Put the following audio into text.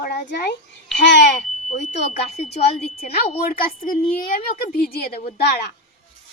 করা যায়? হ্যাঁ, ওই তো গাছে জল দিচ্ছে না, ওর কাছ থেকে নিয়ে আমি ওকে ভিজিয়ে দেবো, দাঁড়া।